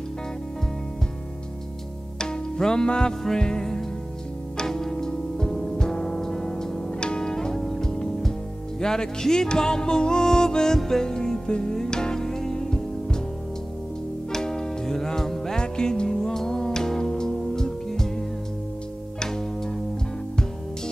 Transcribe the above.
From my friends. Gotta keep on moving, baby, till I'm back in your arms again.